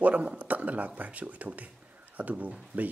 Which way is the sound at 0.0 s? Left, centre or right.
Right.